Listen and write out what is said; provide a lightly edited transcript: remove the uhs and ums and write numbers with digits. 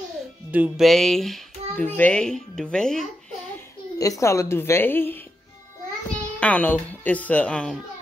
Duvet. It's called a duvet. I don't know. It's a